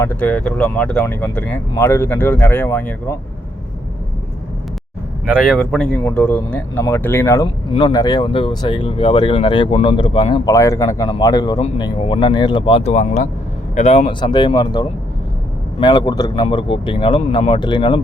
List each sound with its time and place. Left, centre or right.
0.0 s speech: centre
5.2 s speech: centre
7.4 s speech: left